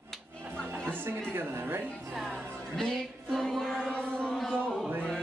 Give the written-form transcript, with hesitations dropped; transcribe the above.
Let's sing it together now. Ready? Make the world go away.